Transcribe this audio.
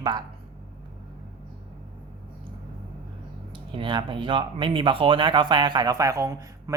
บาท นี่นะครับอันนี้ก็ไม่มีบาร์โค้ดนะกาแฟขายกาแฟคงไม่